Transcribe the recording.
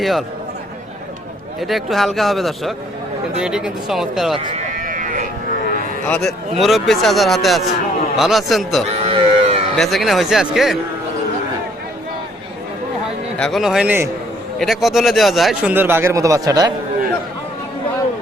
এটা একটু হালকা হবে দর্শক, কিন্তু এটি কিন্তু চমৎকার বাচ্চা। আমাদের মুরব্বী চাচার হাতে আছে। ভালো আছেন তো? বেচা কিনা হয়েছে আজকে? এখনো হয়নি। এটা কত হলে দেওয়া যায় সুন্দর বাঘের মতো বাচ্চাটা?